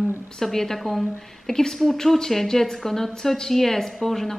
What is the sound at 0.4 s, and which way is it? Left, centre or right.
A woman's voice, centre.